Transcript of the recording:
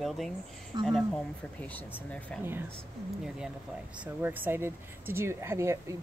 Building and a home for patients and their families near the end of life. So we're excited. Have you